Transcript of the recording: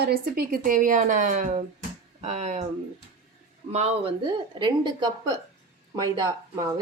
ரெசிபிக்கு தேவையான மாவு வந்து 2 கப்பு மைதா மாவு.